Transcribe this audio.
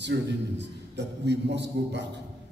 Sierra Leoneans, that we must go back.